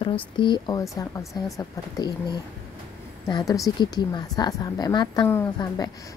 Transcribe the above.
Terus dioseng-oseng seperti ini. Nah, terus iki dimasak sampai mateng, sampai.